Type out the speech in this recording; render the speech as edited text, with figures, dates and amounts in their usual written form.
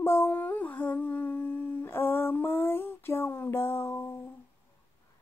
Bóng hình ở mãi trong đầu.